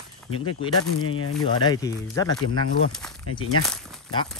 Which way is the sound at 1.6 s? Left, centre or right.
Centre.